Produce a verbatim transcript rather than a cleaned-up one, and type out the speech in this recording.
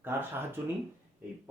কার সাহায্য নিই? এই।